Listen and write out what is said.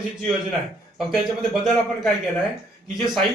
योजना आहे. फक्त याच्यामध्ये बदल आपण काय केला आहे की जे साई.